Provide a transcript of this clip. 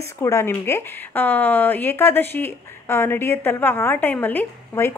ಕೂಡ ನಿಮಗೆ ಏಕಾದಶಿ ನಡೆಯುತ್ತಲ್ವ, ಆ ಟೈಮಲ್ಲಿ.